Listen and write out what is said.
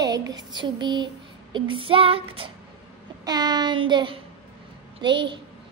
To be exact, and they